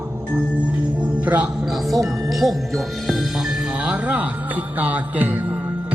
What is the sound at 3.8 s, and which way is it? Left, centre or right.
Music, centre.